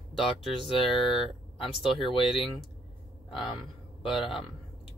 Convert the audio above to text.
Doctor's there. I'm still here waiting. But